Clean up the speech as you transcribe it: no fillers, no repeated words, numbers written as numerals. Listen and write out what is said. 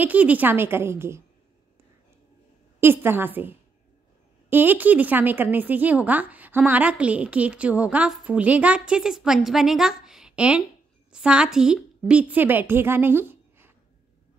एक ही दिशा में करेंगे इस तरह से। एक ही दिशा में करने से ये होगा हमारा केक जो होगा फूलेगा, अच्छे से स्पंज बनेगा एंड साथ ही बीच से बैठेगा नहीं।